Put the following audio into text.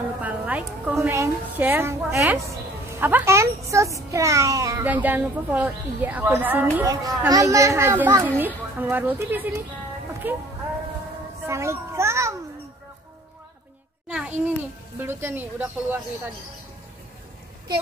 Lupa like, comment, share, and apa? And subscribe. Dan jangan lupa follow IG aku di sini, sama IG Hajan di sini, sama Warul TV di sini. Oke. Assalamualaikum. Nah, ini nih belutnya nih udah keluar nih tadi. Kayak